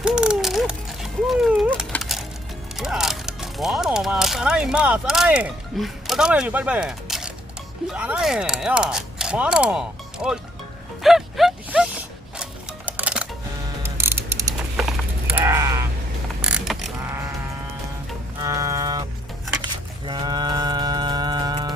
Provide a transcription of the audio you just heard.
야, 뭐하노, 마, 사나이, 마, 사나이. 빨리 담아야지, 빨리 빨리. 사나이, 야, 뭐하노? 어. 야. 아, 야.